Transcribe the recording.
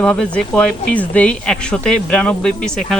এভাবে যে কয় পিস দেই 100-তে 92 পিস এখানে।